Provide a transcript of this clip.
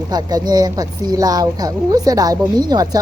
ผักกะแยง ผักชีลาวค่ะ อู้ เสียดายบ่มียอดชะ